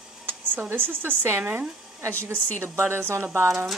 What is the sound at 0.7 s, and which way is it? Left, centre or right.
Speech, right.